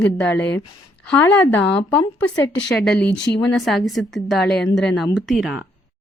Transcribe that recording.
ಇದ್ದಾಳೆ. ಹಾಳಾದ pump set ಶೆಡ್ಡಲ್ಲಿ ಜೀವನ ಸಾಗಿಸುತ್ತಿದ್ದಾಳೆ ಅಂದರೆ ನಂಬುತ್ತೀರಾ?